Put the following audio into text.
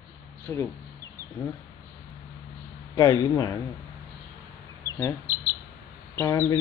สรุป ฮะ ไก่หรือหมาเนี่ย ฮะ ตามไป